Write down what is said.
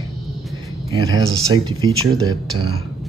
And it has a safety feature that